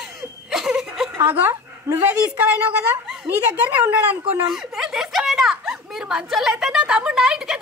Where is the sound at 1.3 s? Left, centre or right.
Right.